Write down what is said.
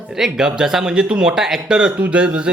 अरे गप जसा म्हणजे तू मोठा ऍक्टर तू.